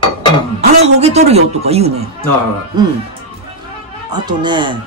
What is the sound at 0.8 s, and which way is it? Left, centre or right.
A woman's voice, centre.